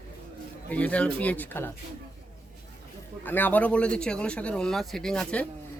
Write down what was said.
এই এটা হলো পিএইচ কালার। আমি আবারও বলে দিচ্ছি, এগুলোর সাথে রন্নার সেটিং আছে।